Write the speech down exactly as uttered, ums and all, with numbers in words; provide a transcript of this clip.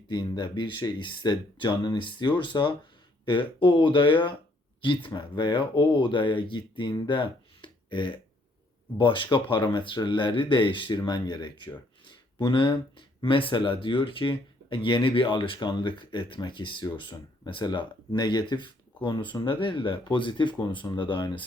Gittiğinde bir şey iste, canın istiyorsa e, o odaya gitme veya o odaya gittiğinde e, başka parametreleri değiştirmen gerekiyor. Bunu mesela diyor ki yeni bir alışkanlık etmek istiyorsun. Mesela negatif konusunda değil de pozitif konusunda da aynısı.